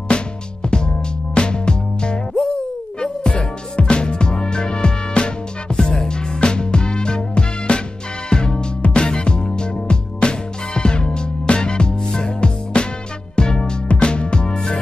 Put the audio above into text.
Sex. Sex.